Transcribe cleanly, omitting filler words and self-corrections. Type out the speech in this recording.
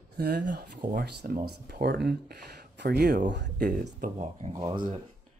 And of course, the most important for you is the walk-in closet.